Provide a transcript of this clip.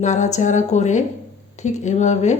নাড়াচাড়া করে ঠিক এভাবে।